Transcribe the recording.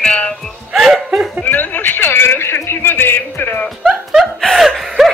Non lo so, me lo sentivo dentro.